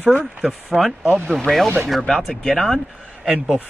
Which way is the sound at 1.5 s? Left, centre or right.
Left.